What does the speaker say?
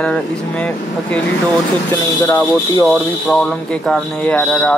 इसमें अकेली door switch नहीं ख़राब होती, और भी प्रॉब्लम के कारण ये एरर।